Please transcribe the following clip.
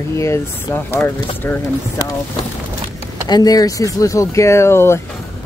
He is the harvester himself. And there's his little girl.